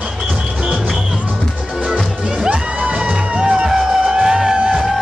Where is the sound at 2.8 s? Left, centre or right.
Right.